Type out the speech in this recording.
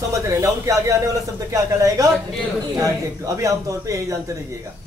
समझ रहे हैं, नाउन के आगे आने वाला शब्द क्या कहलाएगा? एडजेक्टिव। अभी आमतौर पे यही जानते रहिएगा।